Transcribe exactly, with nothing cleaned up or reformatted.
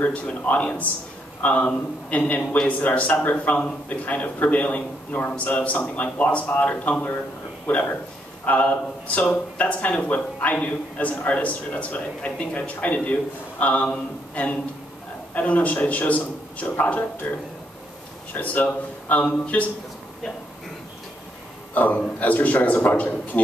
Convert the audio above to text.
To an audience um, in, in ways that are separate from the kind of prevailing norms of something like Blogspot or Tumblr or whatever. Uh, so that's kind of what I do as an artist, or that's what I, I think I try to do. Um, and I don't know, should I show some show a project or? Sure. So um, here's, yeah. Um, as you're showing us a project, can you